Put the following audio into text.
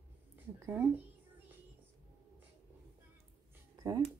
Okay. Okay.